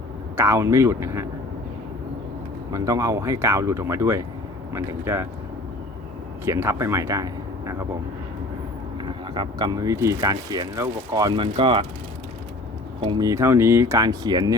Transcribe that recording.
กาวมันไม่หลุดนะฮะ มันต้องเอาให้กาวหลุดออกมาด้วย มันถึงจะ เขียนทับไปใหม่ได้นะครับผม นะครับกรรมวิธีการเขียนแล้วอุปกรณ์มันก็ คงมีเท่านี้การเขียน